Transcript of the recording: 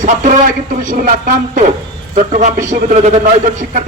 ছাত্ররা কিন্তু বিশ্ববিদ্যালয় আক্রান্ত। চট্টগ্রাম বিশ্ববিদ্যালয়ে যাদের 9 জন শিক্ষার্থী।